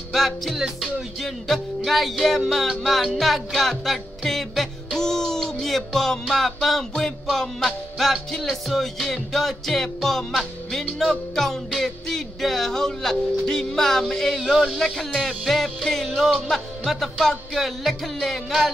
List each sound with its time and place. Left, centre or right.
0.1 s music: centre